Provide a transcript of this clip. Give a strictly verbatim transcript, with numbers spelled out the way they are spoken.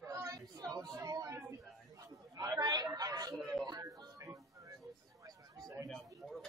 I'm so sore. Right? Going down.